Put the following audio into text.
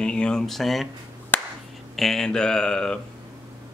You know what I'm saying? And